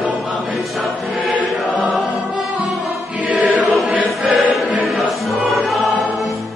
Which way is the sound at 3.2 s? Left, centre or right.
Right.